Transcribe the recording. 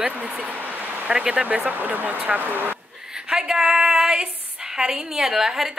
Banget gak sih? Karena kita besok udah mau cabut. Hai guys, hari ini adalah hari